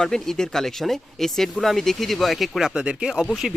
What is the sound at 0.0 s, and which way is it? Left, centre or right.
Speech, centre.